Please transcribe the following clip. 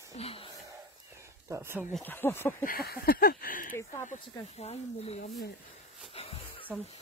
Don't film me. It's liable to go flying, Mummy, on it.